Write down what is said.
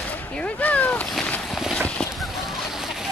Here we go.